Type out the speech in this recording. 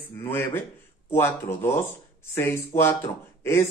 9 42 64. Es